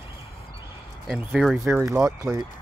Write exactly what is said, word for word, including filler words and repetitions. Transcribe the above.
And very, very likely.